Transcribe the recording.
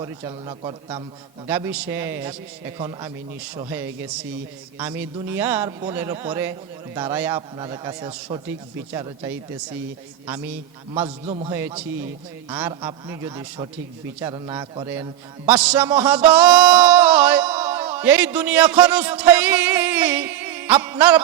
পরিচালনা করতাম, গাবি শেষ, এখন আমি নিঃস্ব হয়ে গেছি। আমি দুনিয়ার পোলের উপরে দাঁড়ায় আপনার কাছে সঠিক বিচার চাইতেছি, আমি মাজলুম হয়েছি, আর আপনি যদি সঠিক বিচার না করেন, বাদশা মহোদয়, এই দুনিয়া ক্ষণস্থায়ী, আপনার।